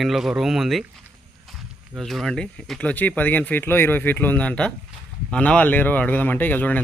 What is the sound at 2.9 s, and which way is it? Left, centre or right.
Speech, centre.